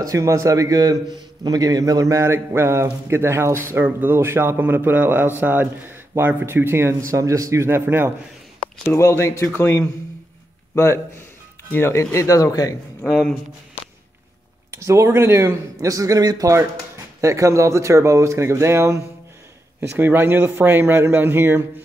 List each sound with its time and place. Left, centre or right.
0.0 s a man's voice: right
2.2 s speech: right
8.8 s a man's voice: left
13.0 s speech: centre
14.7 s speech: right
17.2 s speech: right
20.0 s speech: right